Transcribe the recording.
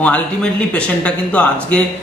ultimately পেশেন্টটা কিন্তু আজকে